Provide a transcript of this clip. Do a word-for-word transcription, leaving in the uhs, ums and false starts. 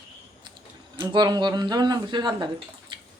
গরম গরম যেমন না বেশি ভালো লাগে।